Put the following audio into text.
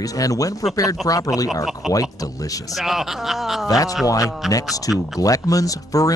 And when prepared properly, are quite delicious. That's why next to Gleckman's Fur